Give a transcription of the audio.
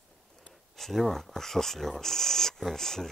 Слева? А что слева?